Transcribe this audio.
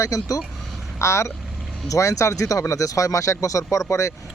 কিন্তু আর joint charge দিতে হবে না যে 6 মাস 1 বছর পর পরে।